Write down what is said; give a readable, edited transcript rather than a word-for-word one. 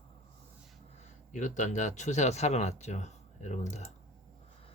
이것도 이제 추세가 살아났죠, 여러분들.